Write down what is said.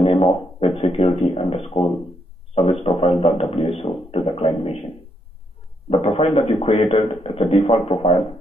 name of websecurity underscore service profile.wso to the client machine. The profile that you created, it's a default profile.